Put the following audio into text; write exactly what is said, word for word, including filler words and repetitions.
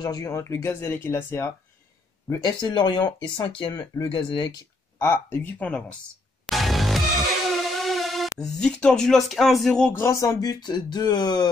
Aujourd'hui entre le Gazélec et l'A C A. Le F C Lorient est cinquième, le Gazélec a huit points d'avance. Victoire du L O S C un zéro grâce à un but de